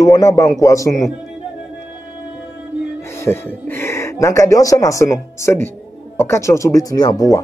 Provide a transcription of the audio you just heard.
Wɔn aba nkoasom mu. Na nka deɛ ɔhyɛ n'ase no, sɛbi, ɔka kyerɛ sɛ wobɛtumi aboa.